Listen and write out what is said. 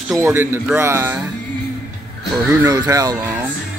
Stored in the dry for who knows how long.